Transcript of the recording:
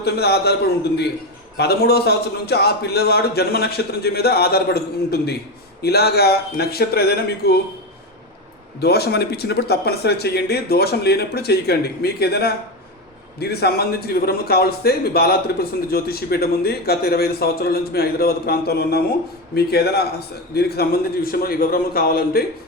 మీద ఆధారపడి ఉంటుంది. 13వ సంవత్సరం నుంచి ఆ పిల్లవాడు జన్మ నక్షత్రం మీద ఆధారపడి ఉంటుంది. ఇలాగా నక్షత్రం ఏదైనా మీకు దోషం అనిపించినప్పుడు తప్పనిసరిగా చేయండి, దోషం లేనప్పుడు చేయకండి. మీకు ఏదైనా దీనికి సంబంధించిన వివరములు కావాల్స్తే మీ బాలా త్రిపుర సుందరి జ్యోతిషి పీఠం ఉంది. గత 25 సంవత్సరాల నుంచి మేము హైదరాబాద్ ప్రాంతంలో ఉన్నాము. మీకు ఏదైనా దీనికి సంబంధించిన విషయం వివరములు కావాలంటే